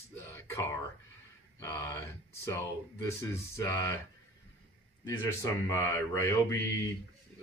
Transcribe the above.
car. So this is these are some Ryobi.